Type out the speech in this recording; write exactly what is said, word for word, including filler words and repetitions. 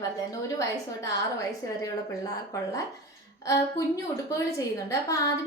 പറഞ്ഞായിരുന്നു ഒരു വയസ്സ് തൊട്ട് ആറ് വയസ്സ് വരെയുള്ള പിള്ളേർക്കുള്ള ആ, കുഞ്ഞു ഉടുപ്പുകൾ ചെയ്യുന്നുണ്ട്. അപ്പോൾ ആദ്യം.